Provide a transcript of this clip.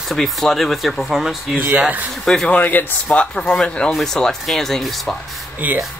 To be flooded with your performance, use that. But if you want to get spot performance and only select games, then use spot. Yeah.